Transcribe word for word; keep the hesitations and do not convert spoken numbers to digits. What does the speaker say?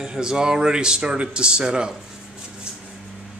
It has already started to set up.